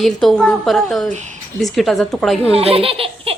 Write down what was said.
येईल तो उडून परत बिस्किटाचा तुकडा घेऊन जाईल.